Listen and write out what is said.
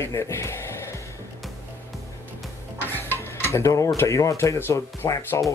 Tighten it. And don't over tighten. You don't want to tighten it so it clamps all the